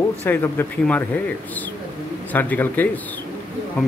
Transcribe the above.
Both sides of the femur heads. Surgical case.